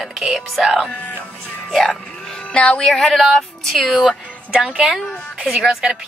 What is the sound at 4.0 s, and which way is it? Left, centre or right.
Speech, centre.